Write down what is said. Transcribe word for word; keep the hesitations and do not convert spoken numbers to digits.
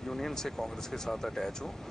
Union से कांग्रेस के साथ अटैच हूँ।